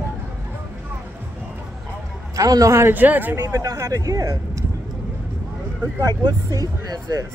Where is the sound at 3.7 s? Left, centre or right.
Right.